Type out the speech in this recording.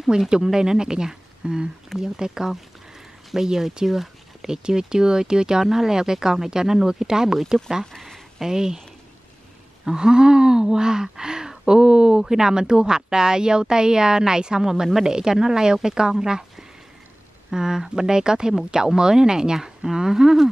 Nguyên chùm đây nữa nè cả nhà. Dâu tây con. Bây giờ chưa, để chưa cho nó leo cây con này, cho nó nuôi cái trái bự chút đã. Đây. Oh, wow. Khi nào mình thu hoạch dâu tây này xong rồi mình mới để cho nó leo cây con ra. Bên đây có thêm một chậu mới nữa nè nha.